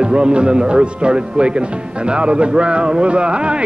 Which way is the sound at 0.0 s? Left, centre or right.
Centre.